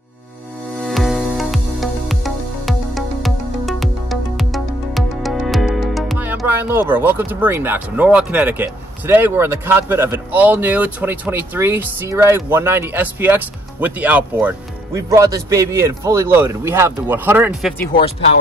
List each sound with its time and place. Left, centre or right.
0.8 s music: centre
15.0 s speech: centre
17.9 s speech: left